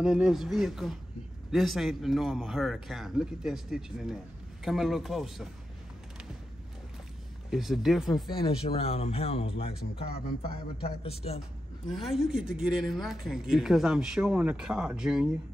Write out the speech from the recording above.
In this vehicle, this ain't the normal Huracan. Look at that stitching in there. Come a little closer. It's a different finish around them handles, like some carbon fiber type of stuff. Now, how you get to get in and I can't get in? Because I'm showing the car, Junior.